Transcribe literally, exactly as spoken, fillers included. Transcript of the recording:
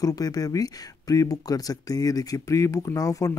रुपये पे अभी प्री बुक कर सकते हैं। ये देखिए, pre book now for.